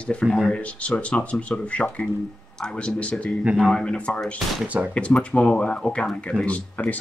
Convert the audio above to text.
Different areas, so it's not some sort of shocking, I was in the city, now I'm in a forest. Exactly. It's much more organic, at least.